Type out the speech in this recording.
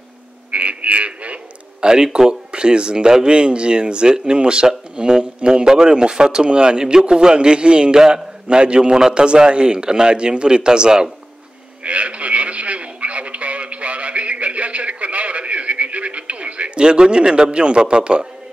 Yego. Ariko please, ndabinginze, mumbabarire mufate umwanya. Ibyo kuvuga ngo ihinga, nta gihe umuntu atazahinga, nta gihe imvura itazagwa. Ariko none se ntabwo twaraba ihinga ryacu? Ariko nawe urabizi, nibyo bidutunze. Yego nyine, ndabyumva papa.